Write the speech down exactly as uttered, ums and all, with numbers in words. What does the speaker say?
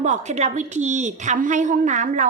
บอกเคล็ดลับวิธีทำให้ห้องน้ำเรา